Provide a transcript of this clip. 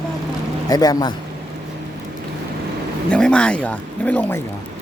ไอ้แบมมา ยังไม่มาอีกเหรอ ยังไม่ลงมาอีกเหรอ?